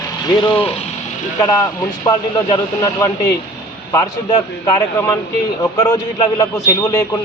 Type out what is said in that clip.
వీరు ఇక్కడ మున్సిపాలిటీలో జరుగుతున్నటువంటి పారిశుద్ధ కార్యక్రమానికి ఒక్కరోజు ఇట్లా వీళ్ళకు సెలవు లేకుండా.